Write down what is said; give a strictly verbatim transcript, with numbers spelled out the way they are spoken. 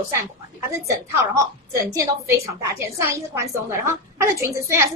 善款，它是整套，然后整件都非常大件，上衣是宽松的，然后它的裙子虽然是。